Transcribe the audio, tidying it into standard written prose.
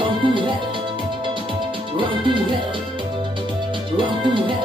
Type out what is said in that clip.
Run to hell. Run to hell. Run to hell.